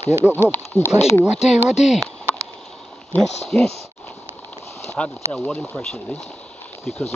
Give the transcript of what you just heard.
Yeah, look, look, impression right there, right there. Yes, yes. It's hard to tell what impression it is because